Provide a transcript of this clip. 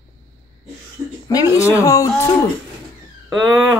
Maybe you should hold two.